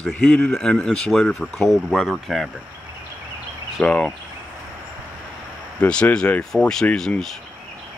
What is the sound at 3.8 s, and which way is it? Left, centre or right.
Speech, centre.